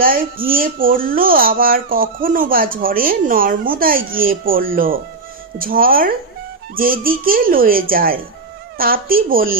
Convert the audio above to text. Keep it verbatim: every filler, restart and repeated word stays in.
গিয়ে পড়লো, আবার কখনো বা ঝড়ে নর্মদায় গিয়ে পড়ল। ঝড় যেদিকে লয়ে যায়। তাঁতি বললে।